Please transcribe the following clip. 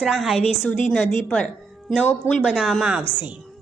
Highway સુધી નદી પર નવો પુલ બનાવવામાં આવશે.